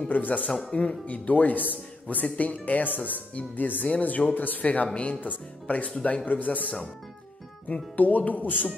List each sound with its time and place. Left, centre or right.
0.1 s speech: left
0.5 s speech: centre
0.7 s a man's voice: left
6.2 s a man's voice: left